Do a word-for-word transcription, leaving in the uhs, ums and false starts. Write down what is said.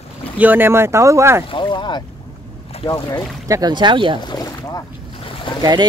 Vô anh em ơi, tối quá rồi. Tối quá rồi. Vô nghỉ. Chắc gần sáu giờ. Đó. Chạy đi.